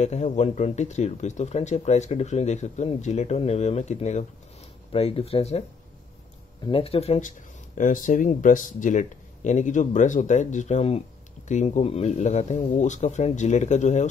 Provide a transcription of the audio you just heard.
का है 123 रुपीज़। तो फ्रेंड्स ये प्राइस का डिफरेंस देख सकते हो, जिलेट और निविया में कितने का प्राइस डिफरेंस है। नेक्स्ट है friends shaving brush Gillette, यानी कि जो ब्रश होता है जिसमें हम क्रीम को लगाते हैं वो उसका फ्रेंड जिलेट का जो है।